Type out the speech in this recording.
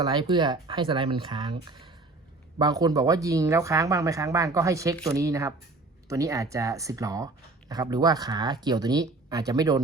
ไลด์เพื่อให้สไลด์มันค้าง บางคนบอกว่ายิงแล้วค้างบ้างไม่ค้างบ้างก็ให้เช็คตัวนี้นะครับ ตัวนี้อาจจะสึกหรอนะครับ หรือว่าขาเกี่ยวตัวนี้อาจจะไม่โดน